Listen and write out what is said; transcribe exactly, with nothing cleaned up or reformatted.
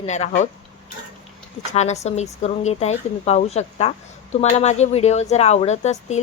घेणार आहोत. ते छान असं मिक्स करून घेत आहे, तुम्ही पाहू शकता. तुम्हाला माझे व्हिडिओ जर आवडत असतील.